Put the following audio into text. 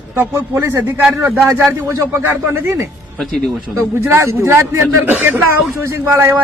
તો કોઈ પોલીસ અધિકારીનો 10,000થી ઓછો પગાર તો નથી ને? 25 દિવસો. તો ગુજરાતની અંદર કેટલા આઉટસોર્સિંગ વાળા એવા?